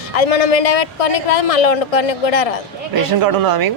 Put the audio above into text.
అది మనం ఎండబెట్టుకోనికి రాదు, మళ్ళీ వండుకోనికి కూడా రాదు. రేషన్ కార్డు ఉన్నదా మీకు?